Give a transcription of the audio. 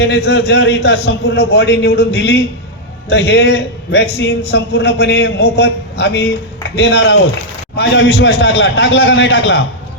जर इथं संपूर्ण बॉडी निवडून दिली तर हे वॅक्सिन संपूर्णपणे मोफत आम्ही देणार आहोत. माझा विश्वास टाकला, टाकला का नाही टाकला?